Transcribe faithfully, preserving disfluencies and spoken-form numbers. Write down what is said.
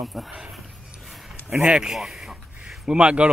Something. And heck, we might go to.